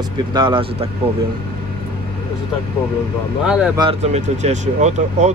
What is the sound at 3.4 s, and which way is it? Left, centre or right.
Speech, centre.